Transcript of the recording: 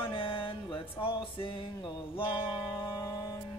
And let's all sing along.